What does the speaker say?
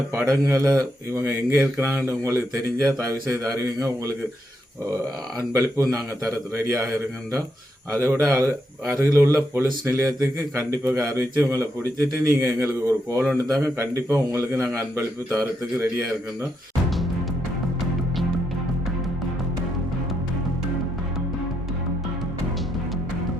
படங்களை இவங்க எங்கே இருக்கிறாங்கன்னு உங்களுக்கு தெரிஞ்சால் தயவு செய்து அறிவிங்க. உங்களுக்கு அன்பளிப்பு நாங்கள் தர ரெடியாக இருக்கின்றோம். அதை விட அருகில் உள்ள போலீஸ் நிலையத்துக்கு கண்டிப்பாக அறிவித்து உங்களை பிடிச்சிட்டு நீங்கள் எங்களுக்கு ஒரு கோல் ஒன்று தாங்க, கண்டிப்பாக உங்களுக்கு நாங்கள் அன்பளிப்பு தரத்துக்கு ரெடியாக இருக்கின்றோம்.